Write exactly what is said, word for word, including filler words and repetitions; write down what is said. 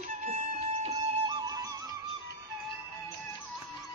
(no speech)